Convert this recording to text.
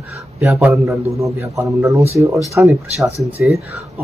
व्यापार मंडल, दोनों व्यापार मंडलों से और स्थानीय प्रशासन से।